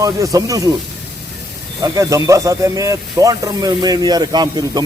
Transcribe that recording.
જે સમજુ છું, કારણ કે ધંભા સાથે મેં 3 ટર્મ મેં એની યારે કામ કર્યું.